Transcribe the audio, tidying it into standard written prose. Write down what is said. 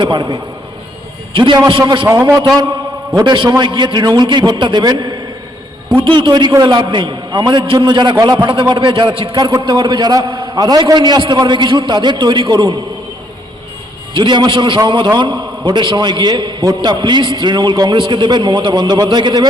পারবে। যদি আমার সঙ্গে সহমত হন, ভোটের সময় গিয়ে তৃণমূলকেই ভোটটা দেবেন। পুতুল তৈরি করে লাভ নেই। আমাদের জন্য যারা গলা ফাটাতে পারবে, যারা চিৎকার করতে পারবে, যারা আদায় করে নিয়ে আসতে পারবে কিছু, তাদের তৈরি করুন। যদি আমার সঙ্গে সহমত হন, ভোটের সময় গিয়ে ভোটটা প্লিজ তৃণমূল কংগ্রেসকে দেবেন, মমতা বন্দ্যোপাধ্যায়কে দেবেন।